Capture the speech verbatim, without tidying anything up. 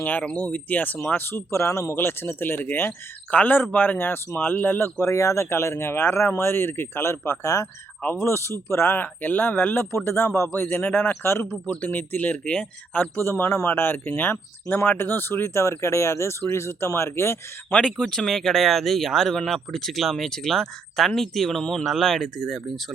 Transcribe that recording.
ரொம்பவும் வித்தியாசமாக சூப்பரான முகலட்சணத்தில் இருக்குது. கலர் பாருங்கள், சும்மா அல்ல அல்ல குறையாத கலருங்க. வேற மாதிரி இருக்குது கலர் பார்க்க, அவ்வளோ சூப்பராக. எல்லாம் வெள்ளை போட்டு தான் பார்ப்போம். இது என்னடானா கருப்பு போட்டு நெத்தியில் இருக்குது. அற்புதமான மாடாக இருக்குங்க. இந்த மாட்டுக்கும் சுழி தவறு கிடையாது, சுழி சுத்தமாக இருக்குது, மடிக்கூச்சமே கிடையாது. யார் வேணால் பிடிச்சிக்கலாம், மேய்ச்சிக்கலாம். தண்ணி தீவனமும் நல்லா எடுத்துக்குது அப்படின்னு சொல்லி.